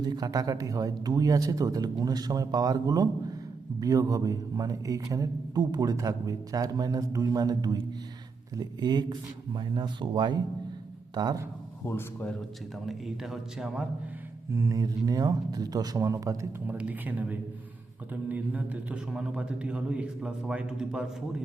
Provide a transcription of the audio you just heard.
যদি কাটাকাটি হয়, দুই আছে তো, তাহলে গুণের সময় পাওয়ারগুলো বিয়োগ হবে, মানে এইখানে টু পড়ে থাকবে। চার মাইনাস দুই মানে দুই, তাহলে x minus Y তার হোল স্কোয়ার হচ্ছে। তার মানে এইটা হচ্ছে আমার নির্ণেয় ত্রিত সমানুপাতি, তোমরা লিখে নেবে। অতএব নির্ণয় ত্রিত সমানুপাতিটি হলো x plus y to the power four।